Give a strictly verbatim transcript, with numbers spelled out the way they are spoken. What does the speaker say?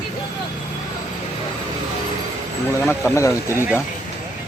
உங்களுக்கான கருணக்கிழங்கு தெரியுதா?